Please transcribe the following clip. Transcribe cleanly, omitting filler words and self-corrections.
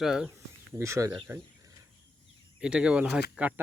একটা বিষয় দেখাই, এটাকে বলা হয় কাটা।